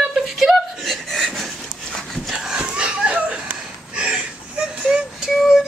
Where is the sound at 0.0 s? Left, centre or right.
Centre.